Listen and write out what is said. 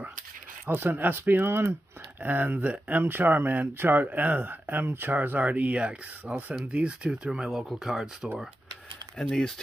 I'll send Espeon and the M Charizard EX. I'll send these two through my local card store, and these